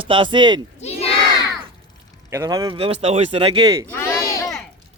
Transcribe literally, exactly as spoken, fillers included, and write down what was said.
আছেন? এখন ব্যবস্থা হয়েছে নাকি?